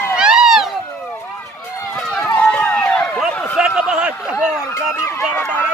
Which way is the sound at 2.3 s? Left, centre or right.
Centre.